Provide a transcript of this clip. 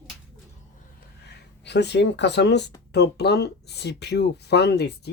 Şöyle söyleyeyim, kasamız toplam CPU fan desteği.